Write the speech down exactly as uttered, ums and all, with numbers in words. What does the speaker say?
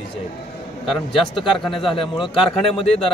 आहेत, कारण जास्त कारखाने झाल्यामुळं कारखान्यामध्ये दर.